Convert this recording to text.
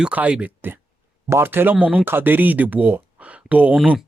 Kaybetti. Bartolomeo'nun kaderiydi bu o. Doğu'nun.